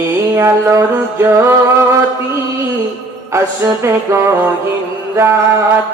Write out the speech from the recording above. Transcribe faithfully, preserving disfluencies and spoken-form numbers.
আলোর জ্যোতি আসবে গহীন রাত।